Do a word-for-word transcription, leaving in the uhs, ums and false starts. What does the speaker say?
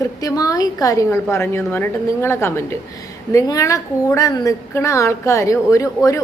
കൃത്യമായി കാര്യങ്ങൾ പറഞ്ഞു എന്ന് പറഞ്ഞിട്ട് നിങ്ങളെ കമൻറ്റ്, നിങ്ങളെ കൂടെ നിൽക്കുന്ന ആൾക്കാർ ഒരു ഒരു.